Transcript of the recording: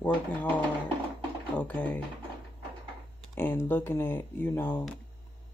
Working hard, okay, and looking at, you know,